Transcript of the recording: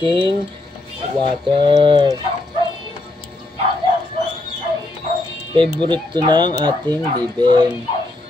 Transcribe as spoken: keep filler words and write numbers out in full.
Ating water. Favorite to ng ating bibing.